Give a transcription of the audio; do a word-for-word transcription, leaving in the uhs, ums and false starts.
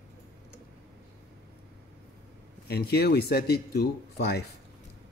And here we set it to five.